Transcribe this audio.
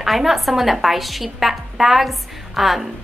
I'm not someone that buys cheap bags.